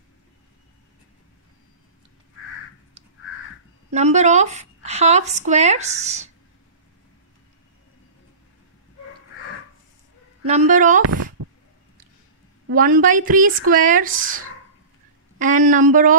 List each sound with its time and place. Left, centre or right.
3.9 s speech: centre
10.4 s a woman's voice: centre
11.0 s speech: right
12.6 s a woman's voice: right
15.3 s a woman's voice: right